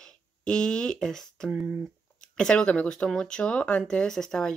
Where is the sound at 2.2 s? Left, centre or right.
Centre.